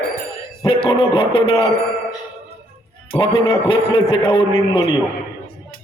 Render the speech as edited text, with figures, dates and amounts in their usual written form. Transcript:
যে কোনো ঘটনা ঘটলে সেটাও নিন্দনীয়।